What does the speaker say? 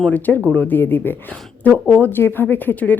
মরিচের গুঁড়ো দিয়ে দিবে। তো ও যেভাবে খিচুড়ি।